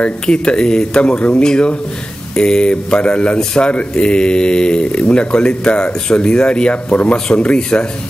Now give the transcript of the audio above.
Aquí estamos reunidos para lanzar una colecta solidaria por Más Sonrisas.